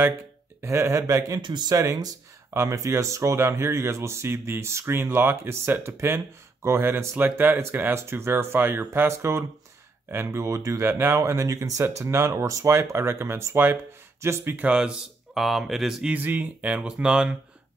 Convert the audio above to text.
Head back into settings. If you guys scroll down here, you guys will see the screen lock is set to pin. Go ahead and select that. It's going to ask to verify your passcode, and we will do that now. And then you can set to none or swipe. I recommend swipe just because it is easy, and with none,